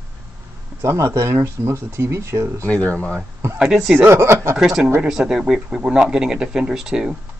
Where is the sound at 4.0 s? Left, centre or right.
Right.